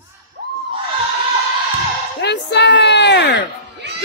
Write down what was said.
Good serve.